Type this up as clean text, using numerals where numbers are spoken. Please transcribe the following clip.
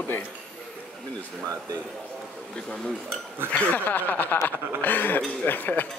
Minus mate. Biko move.